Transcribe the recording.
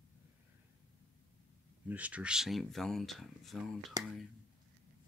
Mr. Saint Valentine.